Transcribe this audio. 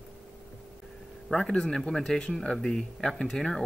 Rocket is an implementation of the AppContainer